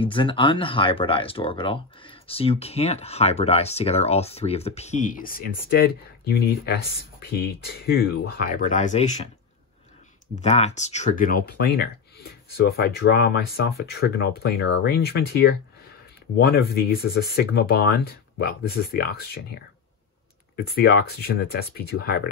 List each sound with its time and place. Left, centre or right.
0.0 s speech: centre
10.3 s speech: centre